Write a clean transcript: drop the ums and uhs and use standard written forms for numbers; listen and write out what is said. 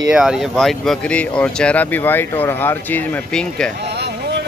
ये आ रही है वाइट बकरी और चेहरा भी वाइट और हर चीज़ में पिंक है।